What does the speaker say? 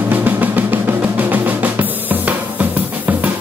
(no speech)